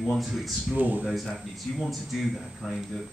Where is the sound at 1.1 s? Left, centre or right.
Centre.